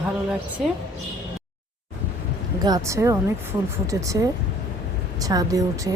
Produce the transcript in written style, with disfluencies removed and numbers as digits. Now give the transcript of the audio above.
ভালো লাগছে। গাছে অনেক ফুল ফুটেছে, ছাদে উঠে।